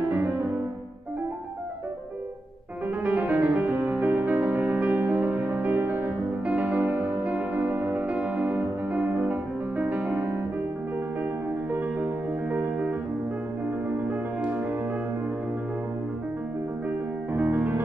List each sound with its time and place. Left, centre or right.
3.0 s music: centre
11.7 s music: right
13.8 s music: centre
17.3 s music: right